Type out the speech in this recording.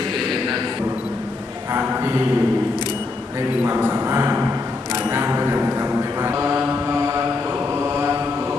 พระที่ ได้มีความสามารถหลายด้านด้วยกันนะครับไม่ว่า